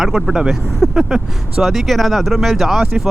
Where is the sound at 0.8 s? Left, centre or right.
Centre.